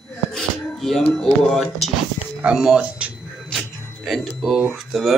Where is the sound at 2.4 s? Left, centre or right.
Centre.